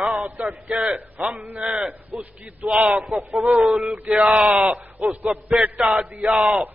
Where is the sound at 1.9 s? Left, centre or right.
Right.